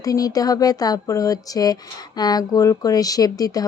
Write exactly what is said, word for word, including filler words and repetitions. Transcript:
নিতে হবে, তারপরে হচ্ছে গোল করে শেপ দিতে হবে।